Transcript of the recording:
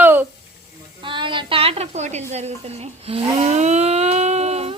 టాటర్ పోటీలు జరుగుతున్నాయి.